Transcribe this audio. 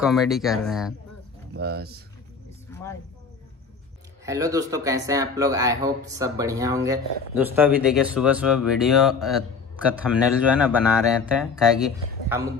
Comedy कर रहे हैं। बस। हेलो दोस्तों, कैसे हैं आप लोग? I hope सब बढ़िया होंगे। दोस्तों अभी देखिए सुबह सुबह वीडियो का थंबनेल जो है ना बना रहे थे, क्या कि हम।